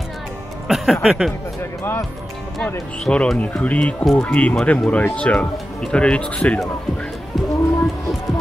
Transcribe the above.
さらにフリーコーヒーまでもらえちゃう。至れり尽くせりだな、これ。